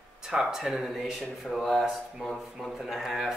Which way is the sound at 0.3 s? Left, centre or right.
Centre.